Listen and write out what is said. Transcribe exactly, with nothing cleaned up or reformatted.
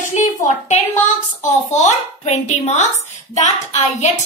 For ten marks or for twenty marks, that I yet